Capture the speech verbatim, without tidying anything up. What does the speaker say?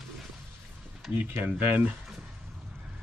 You can then